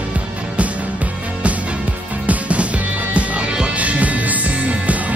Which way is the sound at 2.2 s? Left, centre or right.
Right.